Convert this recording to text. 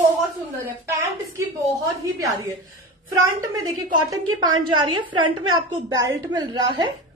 बहुत सुंदर है। पैंट इसकी बहुत ही प्यारी है। फ्रंट में देखिए कॉटन की पैंट जा रही है, फ्रंट में आपको बेल्ट मिल रहा है।